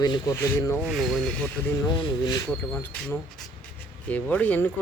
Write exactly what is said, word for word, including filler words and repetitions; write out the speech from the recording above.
ఎన్ని కోట్లు తిన్నావు, నువ్వు ఎన్ని కోట్లు తిన్నావు, నువ్వు ఎన్ని కోట్లు పంచుకున్నావు, ఎవడు ఎన్ని కోట్లు.